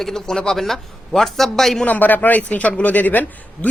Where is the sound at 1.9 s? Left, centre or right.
Left.